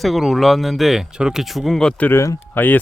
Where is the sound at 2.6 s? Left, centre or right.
Left.